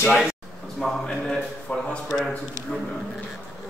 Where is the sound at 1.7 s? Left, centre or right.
Left.